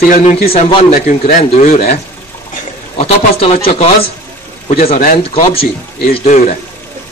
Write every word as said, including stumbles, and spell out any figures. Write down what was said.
Félnünk, hiszen van nekünk rendőre. A tapasztalat csak az, hogy ez a rend kapzsi és dőre.